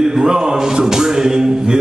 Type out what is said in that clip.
Did run to bring.